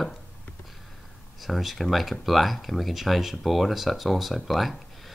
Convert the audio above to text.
So I'm just going to make it black, and we can change the border so it's also black.